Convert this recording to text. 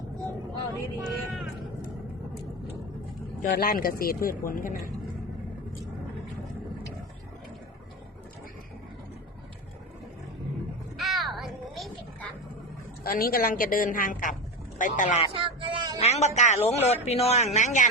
จอดร้านเกษตรพืชผลกันนะ อ้าวอันนี้ไม่จะกลับ ตอนนี้กำลังจะเดินทางกลับไปตลาด ช็อกโกแลต นางบกล้าลงรถพี่น้องนางยาน